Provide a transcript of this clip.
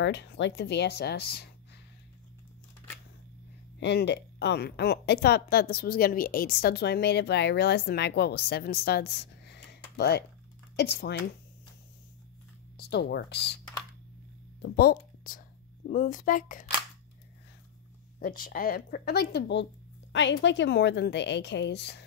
Like the VSS. And I thought that this was going to be 8 studs when I made it, but I realized the magwell was 7 studs. But it's fine. Still works. The bolt moves back. Which I like the bolt. I like it more than the AKs.